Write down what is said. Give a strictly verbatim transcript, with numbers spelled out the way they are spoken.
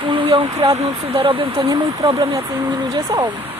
Manipulują, kradną, cuda robią, to nie mój problem, jacy inni ludzie są.